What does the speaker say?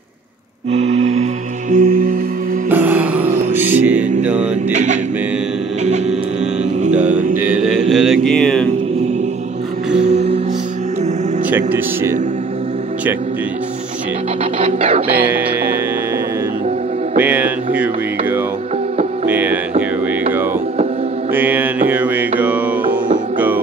Oh shit, done did it, man. Done did it again. Check this shit. Check this shit. Man, here we go. Man, here we go. Man, here we go. Go.